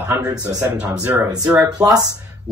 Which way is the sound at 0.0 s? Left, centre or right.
Centre.